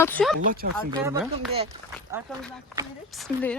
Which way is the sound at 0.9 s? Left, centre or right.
Centre.